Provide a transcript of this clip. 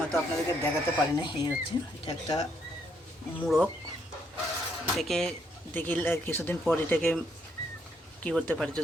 হয়তো আপনাদেরকে দেখাতে পারি না। এই হচ্ছে এটা একটা মোরগ। এটাকে দেখি কিছুদিন পর এটাকে কি করতে পারি।